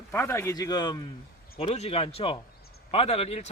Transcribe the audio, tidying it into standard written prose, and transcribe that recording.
바닥이 지금 고르지가 않죠. 바닥을 1차.